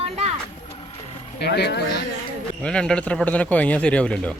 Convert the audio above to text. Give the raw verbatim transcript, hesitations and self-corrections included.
നിങ്ങൾ രണ്ടിടത്ര പെട്ടെന്ന് കൊയങ്ങിയാൽ ശരിയാവില്ലല്ലോ.